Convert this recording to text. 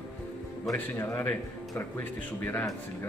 Vorrei segnalare tra questi Subirats, il